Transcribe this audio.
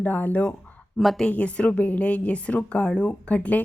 ದಾಲು ಮತ್ತು ಹೆಸರುಬೇಳೆ, ಹೆಸರು ಕಾಳು, ಕಡಲೆ.